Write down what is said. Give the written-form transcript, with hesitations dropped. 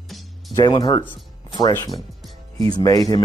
Jalen Hurts, freshman. He's made him